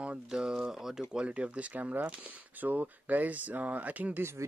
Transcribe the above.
The audio quality of this camera. So guys, I think this video.